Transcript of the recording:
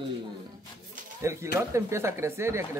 El jilote empieza a crecer y a crecer.